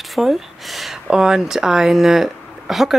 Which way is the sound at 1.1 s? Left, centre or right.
Centre.